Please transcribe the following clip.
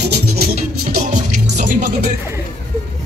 Sau vin patru.